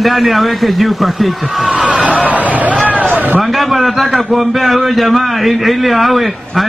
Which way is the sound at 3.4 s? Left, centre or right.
Centre.